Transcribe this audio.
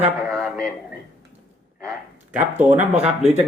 ครับ เน้นให้ ฮะ กลับตัวน้ำบ่ครับ หรือจัง